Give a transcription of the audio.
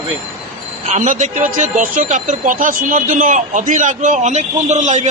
আমরা দেখতে পাচ্ছি দর্শক আপনার কথা শোনার জন্য অধীর আগ্রহ, অনেকক্ষণ ধরে লাইভে।